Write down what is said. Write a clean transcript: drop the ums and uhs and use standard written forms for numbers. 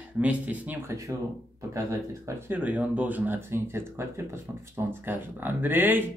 Вместе с ним хочу показать эту квартиру, и он должен оценить эту квартиру, посмотрим, что он скажет. Андрей!